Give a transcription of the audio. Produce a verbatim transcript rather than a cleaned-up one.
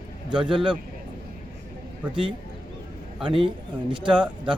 जाज्वल्य प्रती आणि निष्ठा दाखवून.